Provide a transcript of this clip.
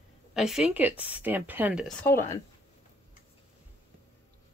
I think it's Stampendous. Hold on.